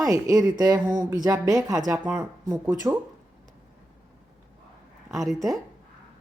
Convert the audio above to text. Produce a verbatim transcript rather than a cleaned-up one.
એ રીતે હું બીજા બે ખાજા પણ મૂકું છું આ રીતે.